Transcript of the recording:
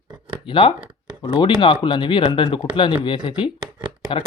ఇలా లోడింగ్ ఆకులు అనేవి రెండు రెండు కుట్లు అనేవి వేసేసి కరెక్ట్.